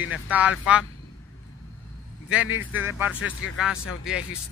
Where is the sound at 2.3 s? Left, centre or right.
Centre.